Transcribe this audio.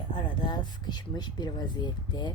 Arada sıkışmış bir vaziyette.